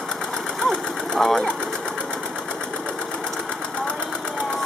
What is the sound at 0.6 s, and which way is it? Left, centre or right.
Sewing machine, centre.